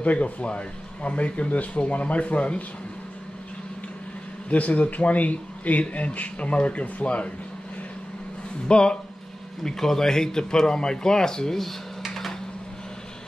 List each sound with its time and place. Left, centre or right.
0.0 s speech: left
4.5 s speech: left
8.6 s speech: left
9.6 s speech: centre
12.1 s a sound: centre